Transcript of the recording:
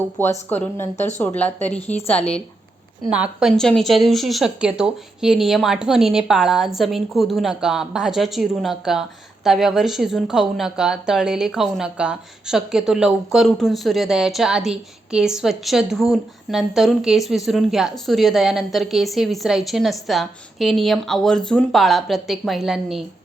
उपवास करून नंतर सोडला तरीही चालेल. नागपंचमीच्या दिवशी शक्यतो हे नियम आठवणीने पाळा. जमीन खोदू नका, भाज्या चिरू नका, तव्यावर शिजून खाऊ नका, तळलेले खाऊ नका. शक्यतो लवकर उठून सूर्योदयाच्या आधी केस स्वच्छ धुवून नंतरून केस विचरून घ्या. सूर्योदयानंतर केस हे विचरायचे नसता. हे नियम आवर्जून पाळा प्रत्येक महिलांनी.